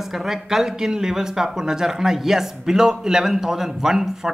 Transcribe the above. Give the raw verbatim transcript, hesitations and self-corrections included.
कर रहे हैं कल किन लेवल्स पे आपको नजर रखना है। Yes, below eleven thousand one.